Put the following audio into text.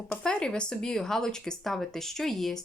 У папері ви собі галочки ставите, що є.